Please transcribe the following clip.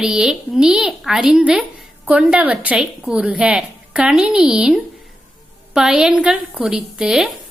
நீ அறிந்து கொண்டவற்றை கூறுக. கணினியின் பயன்கள் குறித்து.